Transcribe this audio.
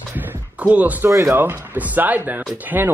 Cool little story though, beside them, the Tannoy.